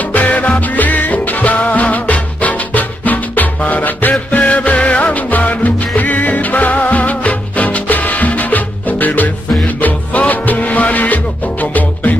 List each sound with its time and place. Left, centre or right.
0.0 s music: left